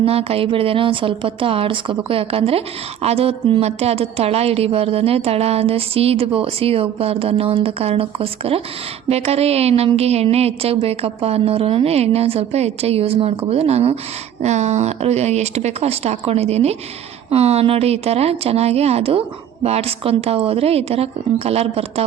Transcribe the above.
ಕೈ ಬಿಡದೇನೆ ಒಂದು ಸ್ವಲ್ಪ ಹೊತ್ತು ಆಡಿಸ್ಕೋಬೇಕು. ಯಾಕಂದರೆ ಅದು ಮತ್ತೆ ಅದು ತಳ ಹಿಡಿಬಾರ್ದು, ಅಂದರೆ ತಳ ಅಂದರೆ ಸೀದು ಹೋಗಬಾರ್ದು ಅನ್ನೋ ಒಂದು ಕಾರಣಕ್ಕೋಸ್ಕರ. ಬೇಕಾದ್ರೆ ನಮಗೆ ಎಣ್ಣೆ ಹೆಚ್ಚಾಗಿ ಬೇಕಪ್ಪ ಅನ್ನೋರು ಎಣ್ಣೆ ಒಂದು ಸ್ವಲ್ಪ ಹೆಚ್ಚಾಗಿ ಯೂಸ್ ಮಾಡ್ಕೋಬೋದು. ನಾನು ಎಷ್ಟು ಬೇಕೋ ಅಷ್ಟು ಹಾಕ್ಕೊಂಡಿದ್ದೀನಿ. ನೋಡಿ, ಈ ಥರ ಚೆನ್ನಾಗಿ ಅದು ಬಾಡಿಸ್ಕೊತಾ ಹೋದರೆ ಈ ಥರ ಕಲರ್ ಬರ್ತಾ.